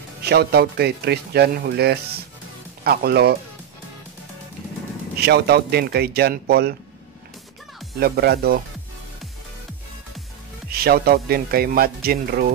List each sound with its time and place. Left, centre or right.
0.2 s speech: right
5.2 s speech: right
8.0 s speech: right
10.7 s speech: right